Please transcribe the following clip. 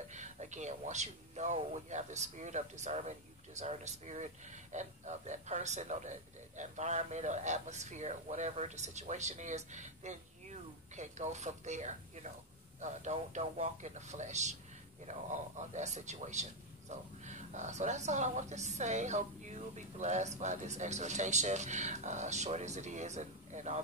Again, once you know, when you have the spirit of discernment, you discern the spirit and of that person or the environment or atmosphere, whatever the situation is, then you can go from there. You know, don't walk in the flesh, on that situation. So that's all I want to say. Hope you will be blessed by this exhortation, short as it is, and all.